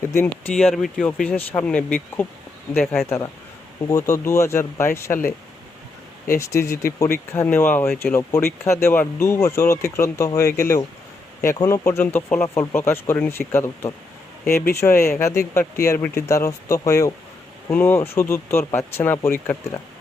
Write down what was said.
এদিন টিআরবিটি অফিসের সামনে বিক্ষোভ দেখায় তারা। গত 2022 সালে এসটিজিটি পরীক্ষা নেওয়া হয়েছিল। পরীক্ষা দেওয়ার 2 বছর অতিক্রান্ত হয়ে গেলেও এখনও পর্যন্ত ফলাফল প্রকাশ করেনি শিক্ষা দপ্তর। এ বিষয়ে একাধিকবার টিআরবিটির দ্বারস্থ হয়েও কোনো সুদুত্তর পাচ্ছে না পরীক্ষার্থীরা।